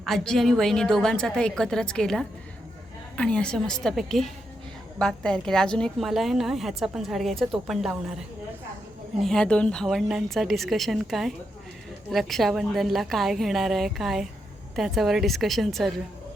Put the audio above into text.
आजी आणि वहिनी दोघांचा आता एकत्रच केला आणि असं मस्तपैकी बाग तयार केला. अजून एक मला आहे ना ह्याचा पण झाड घ्यायचा, तो पण लावणार आहे. आणि ह्या दोन भावंडांचा डिस्कशन काय, रक्षाबंधनला काय घेणार आहे काय, त्याच्यावर डिस्कशन चालू आहे.